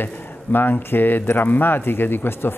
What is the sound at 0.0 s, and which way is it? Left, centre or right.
Speech, left.